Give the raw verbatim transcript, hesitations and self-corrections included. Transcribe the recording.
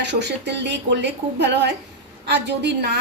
সর্ষের তেল দিয়ে করলে খুব ভালো হয়, আর যদি না।